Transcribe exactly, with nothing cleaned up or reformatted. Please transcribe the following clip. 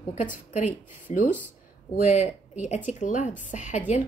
وكتفكري في فلوس، وياتيك الله بالصحة ديالك.